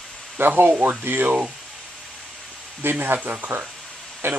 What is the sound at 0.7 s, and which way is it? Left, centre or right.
Speech, right.